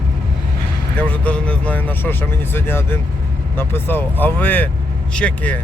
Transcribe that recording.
Я вже навіть не знаю на що, ще мені сьогодні один написав, а ви чеки.